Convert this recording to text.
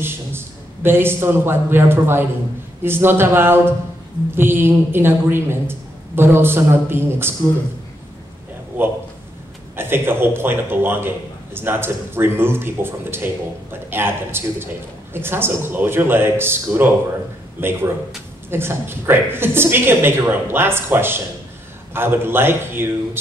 Based on what we are providing. It's not about being in agreement, but also not being excluded. Yeah, well, I think the whole point of belonging is not to remove people from the table, but add them to the table. Exactly. So close your legs, scoot over, make room. Exactly. Great. Speaking of making room, last question. I would like you